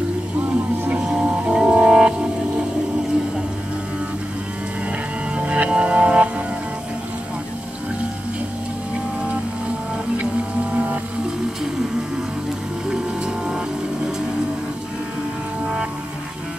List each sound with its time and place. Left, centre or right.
1.1 s music: centre
5.4 s music: centre
15.6 s music: centre